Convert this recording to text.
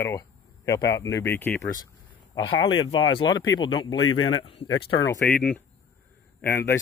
That'll help out new beekeepers. I highly advise, a lot of people don't believe in it, external feeding, and they